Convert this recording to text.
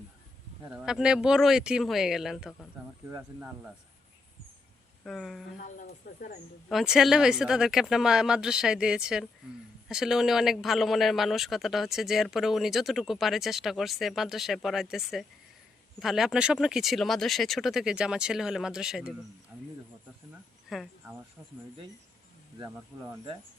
হ্যাঁ। আপনি বড় এতিম হয়ে গেলেন তখন। আমার কেউ আছে না, আল্লাহ আছে। আমার ছেলে হয়েছে, তাদেরকে আপনি মাদ্রাসায় দিয়েছেন। আসলে উনি অনেক ভালো মনের মানুষ। কথাটা হচ্ছে যে এরপরে উনি যতটুকু পারে চেষ্টা করছে, মাদ্রাসায় পড়াইতেছে। ভালো। আপনার স্বপ্ন কি ছিল মাদ্রাসায় ছোট থেকে যে আমার ছেলে হলে মাদ্রাসায় দিব? আমি নিজে পড়তেছি না। হ্যাঁ। আমার স্বপ্ন এটাই যে আমার ফুলাবানটা।